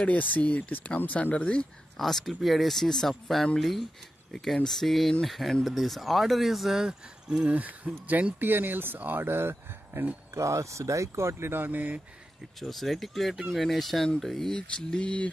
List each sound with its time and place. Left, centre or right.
0.0 s speech: left
2.0 s speech: centre; by 10.0 s right
10.3 s speech: right
12.5 s speech: centre